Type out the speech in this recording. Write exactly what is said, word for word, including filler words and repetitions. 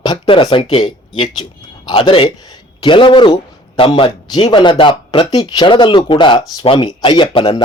ಭಕ್ತರ ಸಂಖ್ಯೆ ಹೆಚ್ಚು. ಆದರೆ ಕೆಲವರು ತಮ್ಮ ಜೀವನದ ಪ್ರತಿ ಕ್ಷಣದಲ್ಲೂ ಕೂಡ ಸ್ವಾಮಿ ಅಯ್ಯಪ್ಪನನ್ನ.